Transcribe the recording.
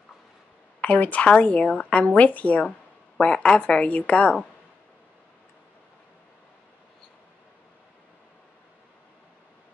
I would tell you I'm with you wherever you go.